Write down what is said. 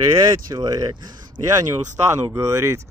Привет, человек. Я не устану говорить.